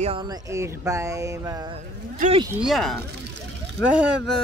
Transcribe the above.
Janne is bij me. Dus ja, we hebben.